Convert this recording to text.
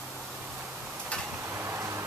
(no speech)